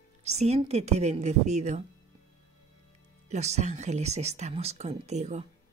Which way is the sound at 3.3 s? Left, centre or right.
Right.